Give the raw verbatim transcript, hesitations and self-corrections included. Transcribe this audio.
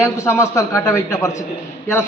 Bank సంస్థలు కట్టబెట్టిన పరిస్థితి. ఇలా.